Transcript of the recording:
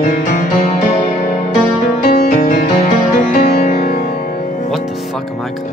What the fuck am I?